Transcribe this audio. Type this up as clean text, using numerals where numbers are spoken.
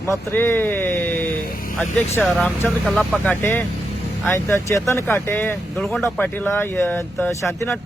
ಮತ್ತು ರೀ ಅಧ್ಯಕ್ಷ ರಾಮಚಂದ್ರ ಕಲ್ಲಪ್ಪ ಕಾಟೆ ಆಯ್ತು, ಚೇತನ್ ಕಾಟೆ, ದುಳ್ಗೊಂಡ ಪಾಟೀಲ, ಅಂತ ಶಾಂತಿನಾಥ್.